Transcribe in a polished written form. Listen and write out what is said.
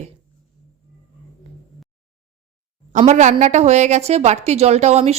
আমার রান্নাটা হয়ে গেছে, বাড়তি জলটাও আমি